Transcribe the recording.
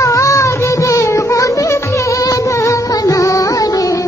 रे, होली खेल मना रे।